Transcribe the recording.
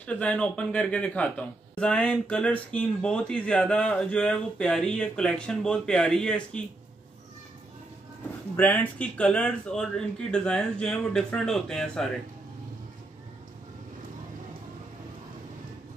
Design open करके दिखाता हूँ। Design colour scheme बहुत ही ज़्यादा जो है वो प्यारी है, कलेक्शन बहुत प्यारी है इसकी। ब्रांड्स की कलर्स और इनकी डिज़ाइंस जो हैं वो डिफरेंट होते हैं सारे।